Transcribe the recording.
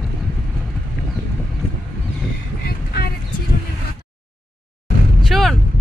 আরে চিরুনির কথা। শোন।